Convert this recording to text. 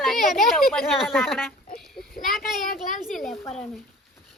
લાકડા એક લાવશે લે પરને.